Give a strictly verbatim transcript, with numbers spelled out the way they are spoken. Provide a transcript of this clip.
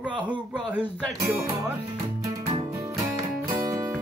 Hurrah, hurrah, is that your horse?